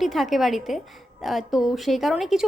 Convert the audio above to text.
থাকে বাড়িতে, তো সেই কারণে কিছু।